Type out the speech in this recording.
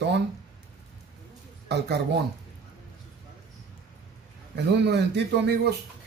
Al carbón. En un momentito, amigos,